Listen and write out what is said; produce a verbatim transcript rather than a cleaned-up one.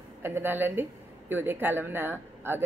వందనాలండి. ఈ ఉదయకాలంన.